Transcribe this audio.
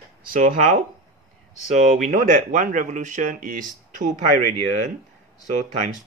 So how? So we know that one revolution is 2 pi radian. So times